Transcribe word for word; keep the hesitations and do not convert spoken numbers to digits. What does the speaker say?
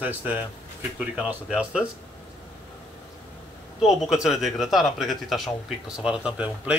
Este fripturica noastră de astăzi. Două bucățele de grătar, am pregătit așa un pic, să vă arătăm pe un plate.